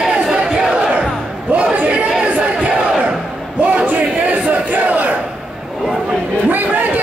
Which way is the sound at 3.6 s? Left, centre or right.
Right.